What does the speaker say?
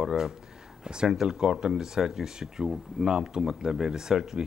اور central cotton research institute نام توں مطلب ہے ریسرچ we.